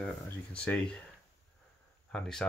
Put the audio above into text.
As you can see, handy.